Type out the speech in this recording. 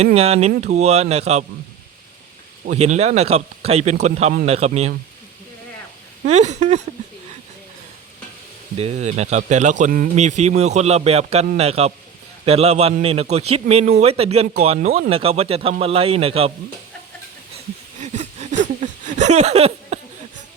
น้นงาเน้นถั่วนะครับ โอ้เห็นแล้วนะครับ ใครเป็นคนทำนะครับนี่ เด้อนะครับ แต่ละคนมีฝีมือคนละแบบกันนะครับ แต่ละวันนี่นะก็คิดเมนูไว้แต่เดือนก่อนนู้นนะครับ ว่าจะทำอะไรนะครับ